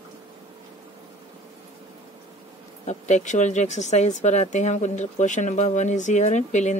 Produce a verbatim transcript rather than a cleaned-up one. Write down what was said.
अब टेक्सचुअल जो एक्सरसाइज पर आते हैं हम। Question number one is here, fill in.